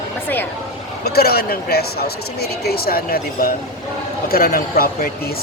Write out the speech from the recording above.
Masaya. Magkaroon ng rest house kasi mahilig kayo sa ano, di ba? Magkaroon ng properties.